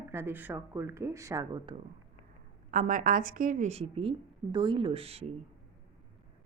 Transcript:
আপনাদের সকলকে স্বাগত। আমার আজকের রেসিপি দই লস্যি।